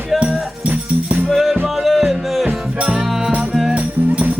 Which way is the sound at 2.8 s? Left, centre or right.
Right.